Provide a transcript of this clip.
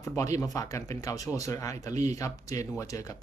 ฟุตบอลที่มาฝากกันเป็นเกาโชเซอร์อาอิตาลีครับเจนัวเจอกับ